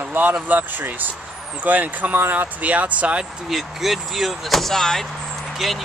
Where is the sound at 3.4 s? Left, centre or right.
Centre.